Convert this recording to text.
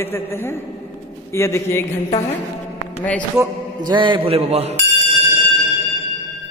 देख सकते हैं, ये देखिए एक घंटा है। मैं इसको, जय भोले बाबा।